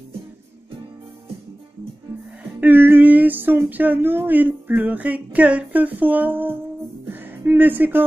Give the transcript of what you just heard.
Lui et son piano, il pleurait quelquefois, mais c'est quand